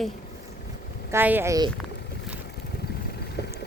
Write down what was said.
ไก่ไอ้